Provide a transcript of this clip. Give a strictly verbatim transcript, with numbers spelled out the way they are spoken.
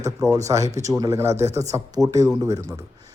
പ്രോത്സാഹിപ്പിച്ചുകൊണ്ട് അല്ലെങ്കിൽ അദ്ദേഹത്തെ സപ്പോർട്ട് ചെയ്തുകൊണ്ട് വരുന്നത്.